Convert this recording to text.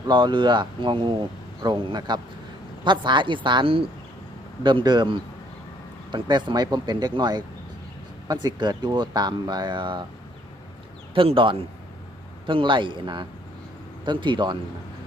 รอเรืององูรงนะครับ ภาษาอีสาน เดิมๆ ตั้งแต่สมัยผมเป็นเด็กน้อย มันสิเกิดอยู่ตาม เทิงดอน เทิงไร่นะ เทิงที่ดอนนะ